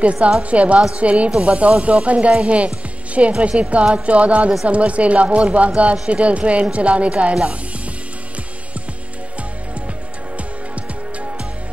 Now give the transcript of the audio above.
के साथ शहबाज शरीफ बतौर टोकन गए हैं। शेख रशीद का 14 दिसंबर से लाहौर वाघा शटल ट्रेन चलाने का ऐलान।